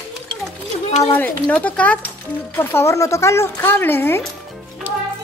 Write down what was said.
Ah, vale. No tocad, por favor, no tocad los cables, ¿eh?